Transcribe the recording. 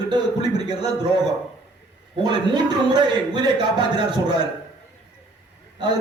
குழி பறிக்கிறது தான் துரோகம். உங்களை 3 முறை உயிரை காப்பாற்றினார் சொல்றாரு. அது.